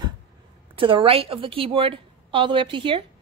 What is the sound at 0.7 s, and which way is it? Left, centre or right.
A woman's voice, right.